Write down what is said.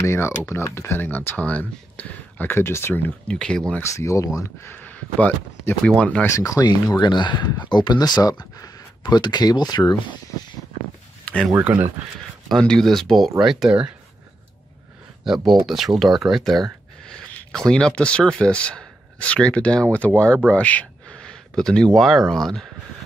May not open up depending on time. I could just throw a new cable next to the old one. But if we want it nice and clean, we're going to open this up, put the cable through, and we're going to undo this bolt right there. That bolt that's real dark right there. Clean up the surface, scrape it down with a wire brush, put the new wire on.